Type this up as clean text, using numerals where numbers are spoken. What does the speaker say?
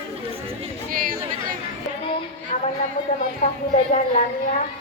আমার নাম মোসাম্মদ ফাহমিদা জাহান লামিয়া।